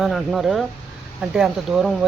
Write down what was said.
అని అంటున్నారు. అంటే అంత దూరం.